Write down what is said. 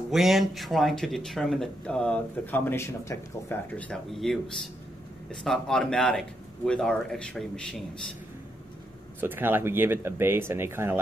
When trying to determine the combination of technical factors that we use. It's not automatic with our x-ray machines. So it's kind of like we give it a base and they kind of